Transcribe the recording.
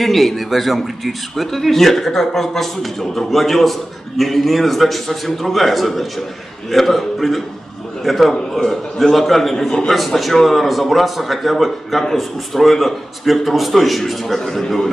Линейной возьмем критическую, это вещь. Нет, так это по сути дела. Другое дело, нелинейная задача совсем другая задача. Это для локальной бифуркации сначала надо разобраться хотя бы, как устроена спектр устойчивости, как это говорится.